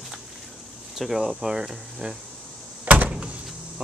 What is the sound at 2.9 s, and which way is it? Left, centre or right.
Door, right.